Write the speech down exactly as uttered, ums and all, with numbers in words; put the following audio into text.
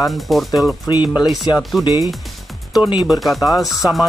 Portal Free Malaysia Today, Tony berkata saman.